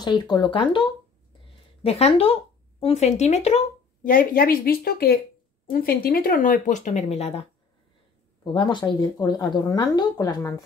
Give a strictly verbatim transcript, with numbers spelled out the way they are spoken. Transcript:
A ir colocando, dejando un centímetro. Ya, ya habéis visto que un centímetro no he puesto mermelada. Pues vamos a ir adornando con las manzanas.